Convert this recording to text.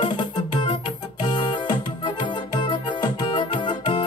(no speech)